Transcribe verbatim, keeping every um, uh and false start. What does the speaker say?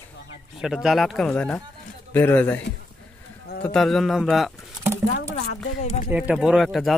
সেটা জালে আটকানো যায় না, বের হয়ে যায়। তো তার জন্য আমরা একটা বড় একটা জাল।